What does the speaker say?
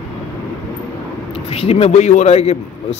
Fishery में वही हो रहा है कि।